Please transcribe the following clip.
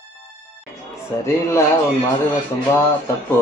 ಸರಿ ಇಲ್ಲ, ಅವ್ನು ಮಾಡಿರೋದು ತುಂಬ ತಪ್ಪು.